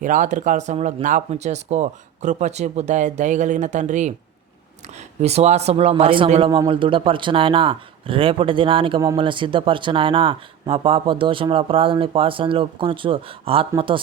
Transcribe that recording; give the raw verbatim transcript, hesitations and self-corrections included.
ఈ రాత్రికాల సమయంలో జ్ఞాపకం చేసుకో. కృప చూపు దయ దయగలిగిన తండ్రి, విశ్వాసంలో మరింతలో మమ్మల్ని దృఢపరచునాయన. రేపటి దినానికి మమ్మల్ని సిద్ధపరచునాయన. మా పాప దోషముల అపరాధముని పాసంలో ఒప్పుకొనుచు ఆత్మతో.